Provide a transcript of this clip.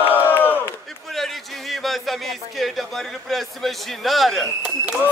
E por ordem de rimas, à minha esquerda, barulho pra cima, Ginara.